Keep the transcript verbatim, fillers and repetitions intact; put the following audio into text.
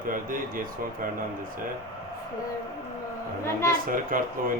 Verdi Gedson Fernandes'e. Fernandes sarı kartla oynuyor.